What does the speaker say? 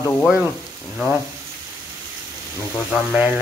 The oil, you know, because I'm.